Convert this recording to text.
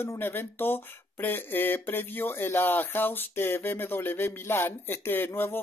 En un evento previo en la House de BMW Milán, este nuevo.